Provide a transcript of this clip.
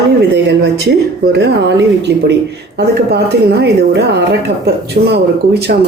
Olive விதைகள் வச்சு ஒரு ஆலிவ் இட்லி பொடி. அதுக்கு பார்த்தீங்கன்னா இது ஒரு அரை கப்பு, சும்மா ஒரு குவிச்சா.